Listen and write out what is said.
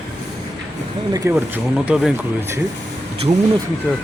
এখানে নাকি আবার জনতা ব্যাংক রয়েছে, যমুনা ফিউচার।